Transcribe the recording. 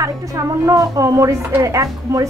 আরেকটু সামান্য মরিচ, এক মরিচ।